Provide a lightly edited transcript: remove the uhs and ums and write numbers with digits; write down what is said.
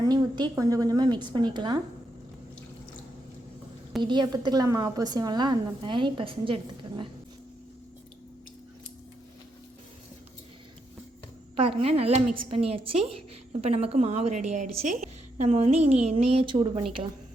தண்ணி ஊற்றி கொஞ்சம் கொஞ்சமாக மிக்ஸ் பண்ணிக்கலாம். இடியாப்பத்துக்கெலாம் மாவு பிசைவோம்ல, அந்த மாதிரி பிசைஞ்சு எடுத்துக்கோங்க. பாருங்கள், நல்லா மிக்ஸ் பண்ணியாச்சு. இப்போ நமக்கு மாவு ரெடி ஆகிடுச்சு. நம்ம வந்து இனி எண்ணெயை சூடு பண்ணிக்கலாம்.